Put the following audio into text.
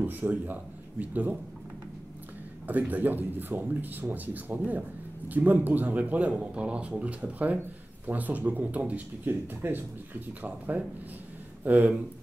Au Seuil il y a 8-9 ans, avec d'ailleurs des formules qui sont assez extraordinaires, et qui, moi, me posent un vrai problème, on en parlera sans doute après. Pour l'instant, je me contente d'expliquer les thèses, on les critiquera après.